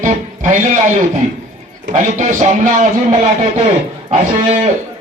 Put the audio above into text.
Final आली होती आणि तो सामना अजून मला आठवतोय. असे.